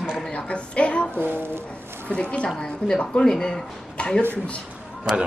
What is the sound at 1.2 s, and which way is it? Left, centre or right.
Speech, right.